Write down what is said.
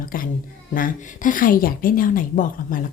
แล้วกันนะ ถ้าใครอยากได้แนวไหนบอกเรามาแล้ว